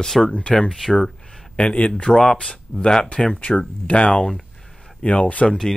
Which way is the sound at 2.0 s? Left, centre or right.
Centre.